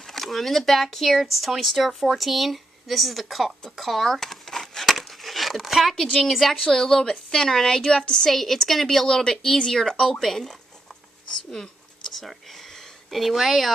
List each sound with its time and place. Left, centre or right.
0.0 s speech: centre
3.7 s a sound: centre
4.9 s a sound: centre
6.4 s a woman's voice: centre
8.3 s speech: centre
9.0 s a woman's voice: centre
12.1 s speech: centre